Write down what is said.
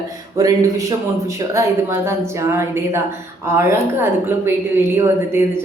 ஒரு 2 ஃபிஷ்ஷோ 3 ஃபிஷ்ஷோ தான் இது மாதிரி தான் இருந்துச்சு. இதே தான் அழகாக அதுக்குள்ளே போயிட்டு வெளியே வந்துட்டே இருந்துச்சு.